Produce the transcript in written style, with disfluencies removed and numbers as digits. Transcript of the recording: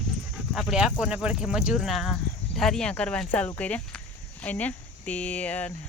આપણે આકોને પડખે મજૂરના ઢારિયા કરવાનું ચાલુ કર્યા અને તે.